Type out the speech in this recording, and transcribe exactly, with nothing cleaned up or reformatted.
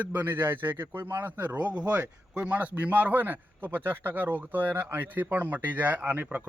બની જાય છે કે કોઈ માણસને રોગ હોય, કોઈ માણસ બીમાર હોય ને, તો પચાસ ટકા રોગ તો એને અહીંથી પણ મટી જાય આની પ્રકૃતિ.